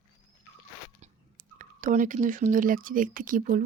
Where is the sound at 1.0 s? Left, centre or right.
Right.